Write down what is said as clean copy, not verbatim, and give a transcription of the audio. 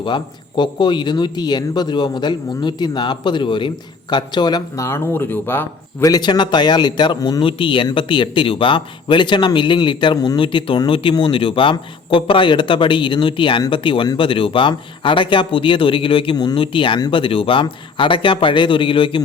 രൂപ. കൊക്കോ 280 രൂപ മുതൽ 340 രൂപ വരെയും. കച്ചോലം 400 രൂപ. വെളിച്ചെണ്ണ തയ്യാർ ലിറ്റർ 388 രൂപ. വെളിച്ചെണ്ണ മില്ലിംഗ് ലിറ്റർ 393 രൂപ. കൊപ്ര എടുത്തപടി 259 രൂപ. അടയ്ക്ക പുതിയത് 1 കിലോയ്ക്ക് 350 രൂപ. അടയ്ക്ക പഴയത് 1 കിലോയ്ക്ക്.